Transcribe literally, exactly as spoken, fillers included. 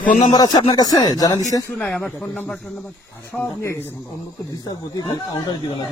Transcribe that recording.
Phone number আছে আপনার কাছে জানা দিছে? কিছু নাই, আমার phone number tone number সব নিয়ে গেছে। বিচারপতি কাউন্টার দিবে না।